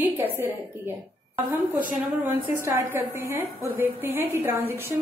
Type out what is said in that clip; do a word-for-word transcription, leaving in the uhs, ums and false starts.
कैसे रहती है। अब हम question number one से स्टार्ट करते हैं और देखते हैं कि ट्रांजेक्शन।